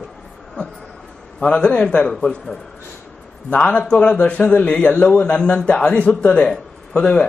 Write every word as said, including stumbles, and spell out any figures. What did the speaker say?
ಅವನು ಅದನ್ನೇ ಹೇಳ್ತಾ ಇರೋದು ಪೊಲೀಸ್ನವರು. ನಾನತ್ವಗಳ ದರ್ಶನದಲ್ಲಿ ಎಲ್ಲವೂ ನನ್ನಂತೆ ಅನಿಸುತ್ತದೆ, ಹೌದವೇ?